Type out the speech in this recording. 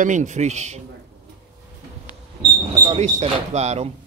Mind friss. Hát a lisztedet várom.